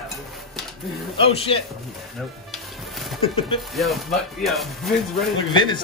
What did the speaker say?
Oh shit! Nope. Yo, Vin's ready. Look, Vin is.